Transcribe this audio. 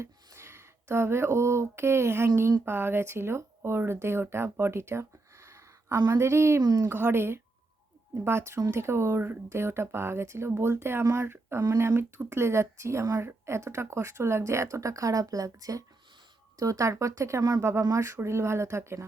তবে ওকে হ্যাঙ্গিং পাওয়া গেছিলো, ওর দেহটা, বডিটা আমাদেরই ঘরে বাথরুম থেকে ওর দেহটা পাওয়া গেছিলো। বলতে আমার মানে আমি তুতলে যাচ্ছি, আমার এতটা কষ্ট লাগছে, এতটা খারাপ লাগছে। তো তারপর থেকে আমার বাবা মার শরীর ভালো থাকে না।